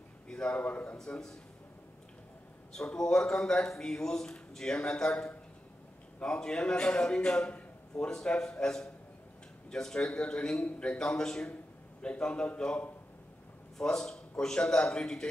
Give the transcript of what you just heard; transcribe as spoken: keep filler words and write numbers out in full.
These are our concerns. So to overcome that, we used J M method. Now J M method having a four steps as just train the training, break down the shift, break down the job. First, question the every detail.